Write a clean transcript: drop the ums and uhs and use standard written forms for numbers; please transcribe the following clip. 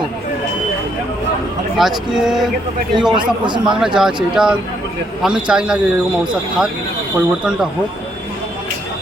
আজকে এই অবস্থা পশ্চিমবাংলা যা আছে, এটা আমি চাই না যে এরকম অবস্থা থাক, পরিবর্তনটা হোক।